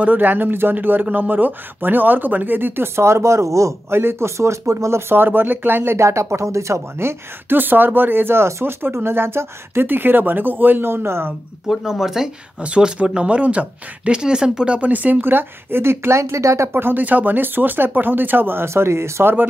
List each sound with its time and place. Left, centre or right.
0.0 s speech: right
3.9 s speech: right
5.1 s speech: right
5.9 s speech: right
7.5 s speech: right
8.5 s speech: right
10.9 s speech: right
11.6 s speech: centre
12.5 s speech: right
14.8 s speech: right
16.7 s speech: right
18.7 s speech: right